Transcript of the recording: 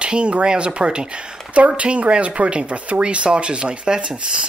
13 grams of protein. 13 grams of protein for 3 sausage links. That's insane.